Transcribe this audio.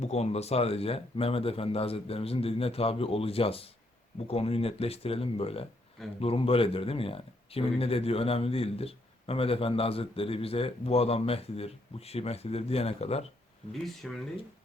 Bu konuda sadece Mehmet Efendi Hazretlerimizin dediğine tabi olacağız. Bu konuyu netleştirelim böyle. Evet. Durum böyledir değil mi yani? Kimin ne dediği önemli değildir. Mehmet Efendi Hazretleri bize bu adam Mehdi'dir, bu kişi Mehdi'dir diyene kadar. Biz şimdi